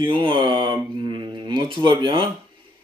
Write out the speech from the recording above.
Sinon, moi tout va bien.